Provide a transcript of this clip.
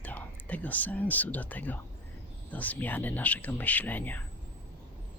Do tego sensu, do zmiany naszego myślenia.